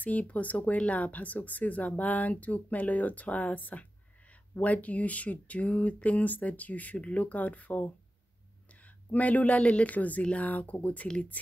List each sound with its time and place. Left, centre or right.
0.0 s speech: left
9.1 s speech: left